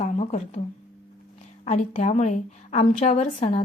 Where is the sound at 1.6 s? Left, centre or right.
Left.